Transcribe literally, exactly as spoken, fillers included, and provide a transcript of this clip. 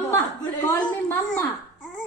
Call me mama.